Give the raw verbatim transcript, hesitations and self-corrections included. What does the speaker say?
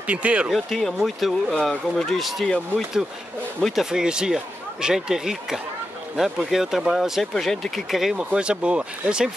Carpinteiro. Eu tinha muito, como diz, tinha muito, muita freguesia, gente rica, né? Porque eu trabalhava sempre gente que queria uma coisa boa. Eu sempre